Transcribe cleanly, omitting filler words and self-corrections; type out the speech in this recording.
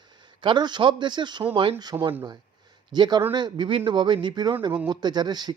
কারণ সব দেশের শ্রম আইন সমান নয়, যে কারণে বিভিন্নভাবে নিপীড়ন এবং অত্যাচারের শিকার।